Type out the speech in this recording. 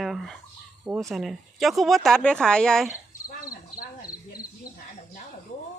โอ้สันเนี่ยเจ้าคือว่าตัดไปขายยาย ว่างหันว่างหันเดือนสิงหาหนาวหนาวโด